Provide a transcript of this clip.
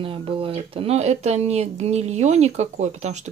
Было это. Но это не гнилье никакое, потому что